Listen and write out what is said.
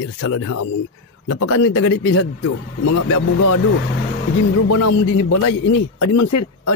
Salad ha amon. Napakanhi taga-DepEd hadto, mga may abogado. Iginruba namon dinhi balay ini. Adi man, sir.